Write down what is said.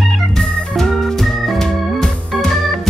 (no speech)